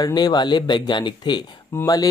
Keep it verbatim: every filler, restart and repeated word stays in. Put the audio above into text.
करने वाले वैज्ञानिक थे। मले।